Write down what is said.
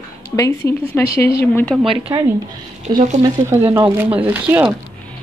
Bem simples, mas cheias de muito amor e carinho. Eu já comecei fazendo algumas aqui, ó.